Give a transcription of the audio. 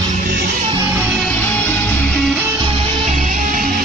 (no speech)